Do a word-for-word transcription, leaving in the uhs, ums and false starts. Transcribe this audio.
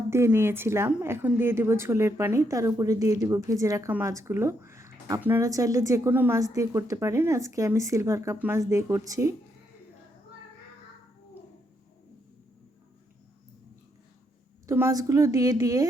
দিয়ে নিয়েছিলাম। এখন দিয়ে দিব ঝোলের পানি, তার উপরে দিয়ে দিব ভেজে রাখা মাছগুলো। আপনারা চাইলে যে কোনো মাছ দিয়ে করতে পারেন, আজকে আমি সিলভার কাপ মাছ দিয়ে করছি। তো মাছগুলো দিয়ে দিয়ে।